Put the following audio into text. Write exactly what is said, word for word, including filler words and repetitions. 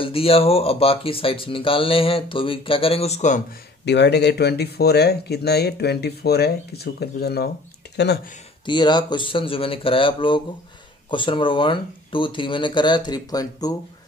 दिया हो और बाकी साइड से निकालने हैं तो भी क्या करेंगे उसको हम डिवाइड करेंगे। ट्वेंटी फोर है, कितना ये ट्वेंटी फोर है, किसी को कंफ्यूजन ना हो, ठीक है ना। तो ये रहा क्वेश्चन जो मैंने कराया आप लोगों को। Question number one two three मैंने कराया, three point two.